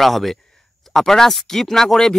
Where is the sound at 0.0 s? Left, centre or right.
Centre.